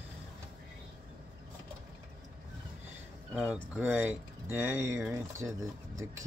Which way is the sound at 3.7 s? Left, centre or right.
Centre.